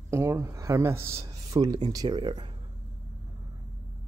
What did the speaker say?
Or Hermes full interior.